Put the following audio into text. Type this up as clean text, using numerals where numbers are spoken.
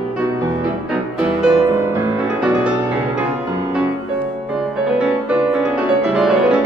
(no speech)